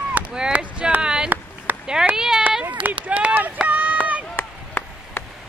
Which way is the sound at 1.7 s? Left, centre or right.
Right.